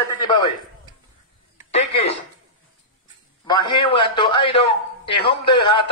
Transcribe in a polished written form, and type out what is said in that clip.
Titibawai. Tikis. Mahi weantu aidau ijumdeja.